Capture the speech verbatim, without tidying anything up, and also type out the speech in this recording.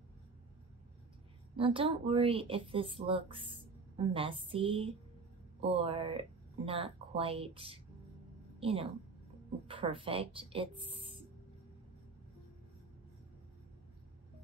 Now don't worry if this looks messy or not quite, you know, perfect. It's